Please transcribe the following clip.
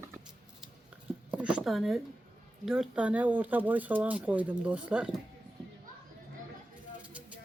3 tane, 4 tane orta boy soğan koydum dostlar.